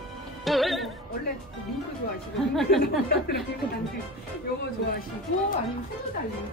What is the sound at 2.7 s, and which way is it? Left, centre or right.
Speech, left.